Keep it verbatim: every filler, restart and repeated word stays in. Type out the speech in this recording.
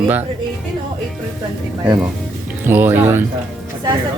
Ba? April eighteen o April twenty-five? Ayan o. Oo, yun. Sa